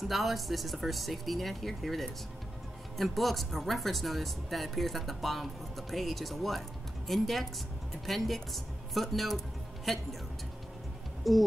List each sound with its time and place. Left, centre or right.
0.1 s speech: centre
11.3 s speech: centre